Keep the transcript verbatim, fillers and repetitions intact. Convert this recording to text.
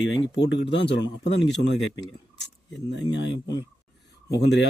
வாங்கி போட்டுக்கிட்டு தான் சொல்லணும். அப்போ தான் நீங்கள் சொன்னதை கேட்பீங்க. என்ன நியாயம் போங்க. முகம் தெரியாத.